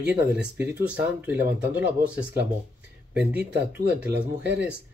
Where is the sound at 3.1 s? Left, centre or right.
Right.